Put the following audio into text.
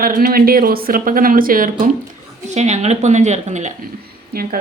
കളറിന് വേണ്ടി റോസ് സിറപ്പൊക്കെ നമ്മൾ ചേർക്കും. പക്ഷേ ഞങ്ങളിപ്പോൾ ഒന്നും ചേർക്കുന്നില്ല. ഞങ്ങൾക്ക്.